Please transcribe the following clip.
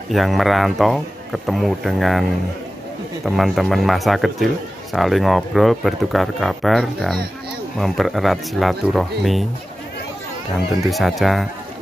Yang merantau ketemu dengan teman-teman masa kecil, saling ngobrol, bertukar kabar, dan mempererat silaturahmi. Dan tentu saja.